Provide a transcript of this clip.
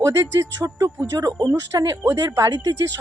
ওদের যে ছোট্ট পুজোর অনুষ্ঠানে ওদের বাড়িতে যে